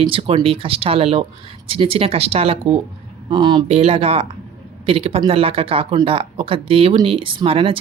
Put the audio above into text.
ఎంచుకోండి. కష్టాలలో చిన్న చిన్న కష్టాలకు బేలగా పిరికి పందల్లాగా కాకుండా ఒక దేవుని స్మరణ.